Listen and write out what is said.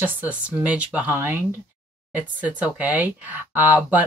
Just a smidge behind. It's okay. But